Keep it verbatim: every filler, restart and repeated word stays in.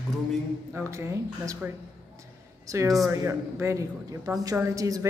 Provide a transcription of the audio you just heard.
Grooming. Okay, that's great. So you're, you're very good. Your punctuality is very.